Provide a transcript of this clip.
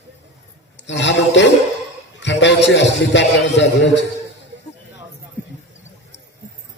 आणि हा म्हणतो खटावची अस्मिता आपल्याला जागवायची.